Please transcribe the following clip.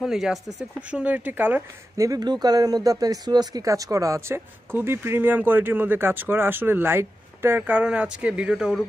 এই যে আস্তে আস্তে খুব সুন্দর একটি colour, navy blue কালারের মধ্যে আপনার সুরাস্কি কাজ করা আছে, খুবই প্রিমিয়াম কোয়ালিটির মধ্যে কাজ করা। আসলে লাইটটার কারণে আজকে ভিডিওটা ওরকম।